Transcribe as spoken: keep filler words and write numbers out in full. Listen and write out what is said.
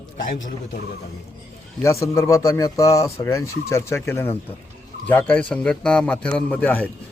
कायमस्वरूपी तोडगा काढणे. या संदर्भात आम्ही आता सगळ्यांशी चर्चा केल्यानंतर ज्या काही संघटना माथेरानमध्ये आहेत.